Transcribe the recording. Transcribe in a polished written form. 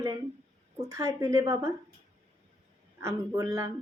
কোথায় পেলে বাবা? আমি বললাম,